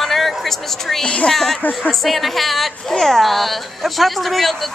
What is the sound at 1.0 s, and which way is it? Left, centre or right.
Speech, centre.